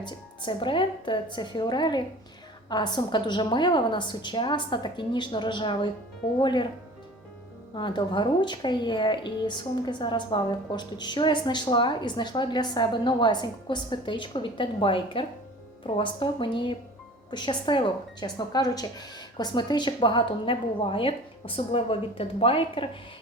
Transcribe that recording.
Це бренд, це Fiorelli. А сумка дуже мила, вона сучасна, такий ніжно-рожевий колір. Довга ручка є, і сумки зараз вау, як коштують. Що я знайшла? І знайшла для себе новесеньку косметичку від Ted Baker. Просто мені пощастило, чесно кажучи, косметичок багато не буває, особливо від Ted Baker.